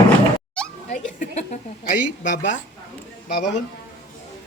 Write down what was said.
आई, बाबा, बाबा म्हण.